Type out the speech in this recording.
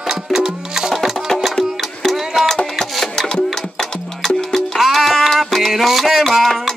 Ah, pero de más.